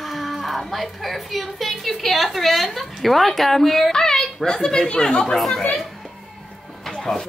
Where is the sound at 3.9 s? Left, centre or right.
Centre.